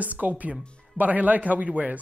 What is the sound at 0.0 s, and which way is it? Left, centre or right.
Speech, right.